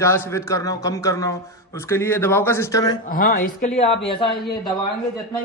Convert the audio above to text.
ज़्यादा सफ़ेद करना हो, कम करना हो, उसके लिए दबाव का सिस्टम है। हाँ, इसके लिए आप ऐसा ये दबाएंगे, जितना।